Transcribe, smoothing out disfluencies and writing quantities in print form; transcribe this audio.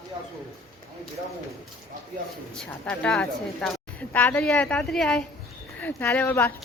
ছাতাটা আছে, তাড়াতাড়ি আয়, তাড়াতাড়ি আয়, নাহলে আবার।